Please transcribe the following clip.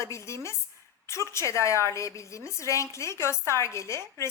Alabildiğimiz, Türkçe'de ayarlayabildiğimiz renkli, göstergeli.